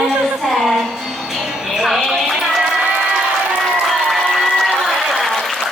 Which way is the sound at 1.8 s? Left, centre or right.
Centre.